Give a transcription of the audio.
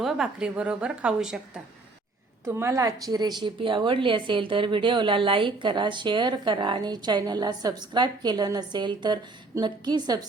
भाकरीबरोबर खाऊ शकता. तुम्हाला आजची रेसिपी आवडली असेल तर व्हिडिओला लाईक करा, शेअर करा आणि चॅनलला सबस्क्राईब केलं नसेल तर नक्की.